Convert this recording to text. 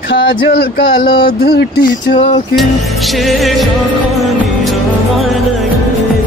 কাজল কালো দুটি চোখে। সে যখনই আমায় দেখে।